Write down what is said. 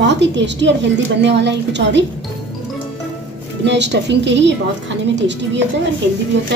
बहुत ही टेस्टी और हेल्दी बनने वाला है कचौरी। बिना स्टफिंग के ही ये बहुत खाने में टेस्टी भी होता है और हेल्दी भी होता है।